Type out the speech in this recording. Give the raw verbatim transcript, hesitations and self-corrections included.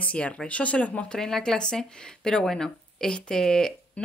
Cierre. Yo se los mostré en la clase, pero bueno, este...